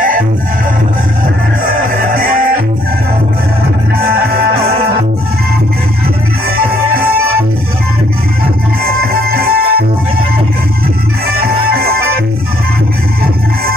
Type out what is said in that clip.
(no speech)